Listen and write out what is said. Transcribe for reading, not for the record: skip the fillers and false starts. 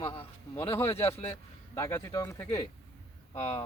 মনে হয় যে আসলে ঢাকা চিটাগং থেকে।